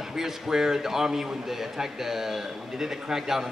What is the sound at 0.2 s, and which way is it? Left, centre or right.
A man's voice, centre.